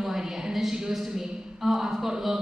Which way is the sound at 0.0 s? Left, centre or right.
Centre.